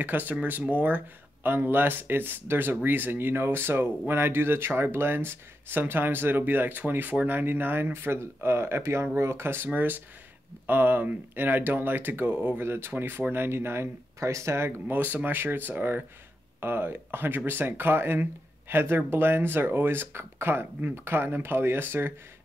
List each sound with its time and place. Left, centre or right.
0.0 s speech: right
14.9 s speech: right